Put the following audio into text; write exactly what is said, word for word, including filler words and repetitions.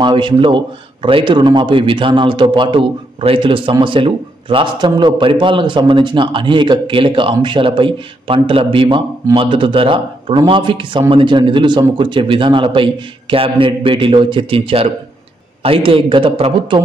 సమావేశంలో రైతు రుణమాఫీ విధానాలతో పాటు రైతుల సమస్యలు, రాష్ట్రంలో పరిపాలనకు సంబంధించిన అనేక కీలక అంశాలపై పంటల బీమా, మద్దతు ధర, రుణమాఫీకి సంబంధించిన నిధులు సమకూర్చే విధానాలపై కేబినెట్ భేటీలో చర్చించారు. అయితే గత ప్రభుత్వం